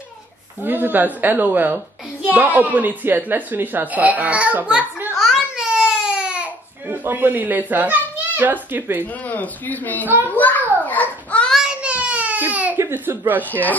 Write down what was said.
Use it as LOL. Yeah. Don't open it yet. Let's finish our shopping. What's on it? We'll open it later. Just keep it. Excuse me. What's on it? Keep the toothbrush here.